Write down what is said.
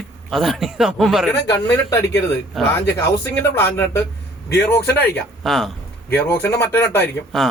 അതാണ് ഈ സംഭവം പറയുന്നത്. ഗണ്ണിനിട്ട് അടിക്കരുത്. ഫ്ലാഞ്ച് ഹൗസിങ്ങിന്റെ ഫ്ലാഞ്ച് നട്ട് ഗിയർ ബോക്സിന്റെ അഴിക്കാം. ഗിയർ ബോക്സിന്റെ മറ്റേ നട്ടായിരിക്കും.